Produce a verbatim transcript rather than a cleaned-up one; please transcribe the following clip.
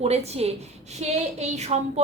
করেছে, সে এই সম্পর্ক।